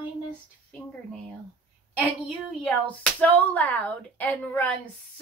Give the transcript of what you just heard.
Finest fingernail. And you yell so loud and run.